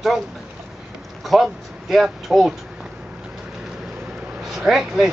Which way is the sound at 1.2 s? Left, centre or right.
Centre.